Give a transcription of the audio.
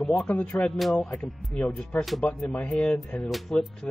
Walk on the treadmill. I can, just press the button in my hand and it'll flip to the